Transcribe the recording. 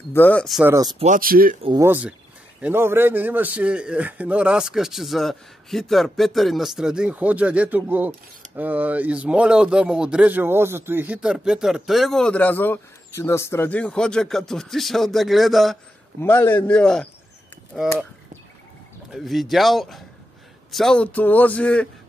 Да се разплаче лозе. Едно време имаше едно разказче за Хитър Петър и Настрадин Ходжа, дето го измолял да му отреже лозето и Хитър Петър той го отрязал, че Настрадин Ходжа като отишъл да гледа, мале мила, видял цялото лозе.